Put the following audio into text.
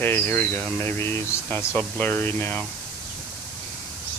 Okay, here we go. Maybe it's not so blurry now.